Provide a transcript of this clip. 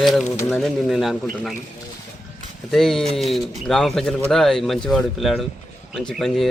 నెరవేరబోతుందని నేను అనుకుంటున్నాను. అయితే ఈ గ్రామ ప్రజలు కూడా మంచివాడు పిల్లాడు, మంచి పని.